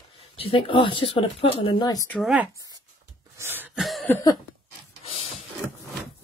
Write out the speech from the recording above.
Do you think, oh, I just want to put on a nice dress?